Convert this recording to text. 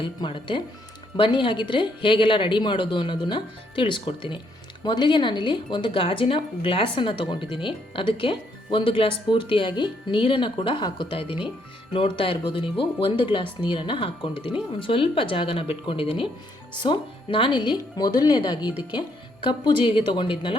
Help ಮಾಡುತ್ತೆ. ಬನ್ನಿ ಹಾಗಿದ್ರೆ ಹೇಗೆಲ್ಲ ರೆಡಿ ಮಾಡೋದು ಅನ್ನೋದನ್ನು ತಿಳಿಸ್ಕೊಡ್ತೀನಿ. ಮೊದಲಿಗೆ ನಾನಿಲ್ಲಿ ಒಂದು ಗಾಜಿನ ಗ್ಲಾಸನ್ನು ತೊಗೊಂಡಿದ್ದೀನಿ. ಅದಕ್ಕೆ ಒಂದು ಗ್ಲಾಸ್ ಪೂರ್ತಿಯಾಗಿ ನೀರನ್ನು ಕೂಡ ಹಾಕೋತಾ ಇದ್ದೀನಿ. ನೋಡ್ತಾ ಇರ್ಬೋದು ನೀವು, ಒಂದು ಗ್ಲಾಸ್ ನೀರನ್ನು ಹಾಕ್ಕೊಂಡಿದ್ದೀನಿ. ಒಂದು ಸ್ವಲ್ಪ ಜಾಗನ ಬಿಟ್ಕೊಂಡಿದ್ದೀನಿ. ಸೊ ನಾನಿಲ್ಲಿ ಮೊದಲನೇದಾಗಿ ಇದಕ್ಕೆ ಕಪ್ಪು ಜೀರಿಗೆ ತೊಗೊಂಡಿದ್ನಲ್ಲ.